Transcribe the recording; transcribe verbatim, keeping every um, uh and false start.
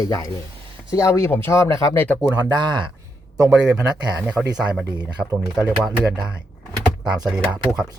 หญ่ ๆ เลย ซี อาร์ วี ผมชอบนะครับ ในตระกูล Honda ตรงบริเวณพนักแขนเนี่ยเขาดีไซน์มาดีนะครับ ตรงนี้ก็เรียกว่าเลื่อนได้ ตามสรีระผู้ขับขี่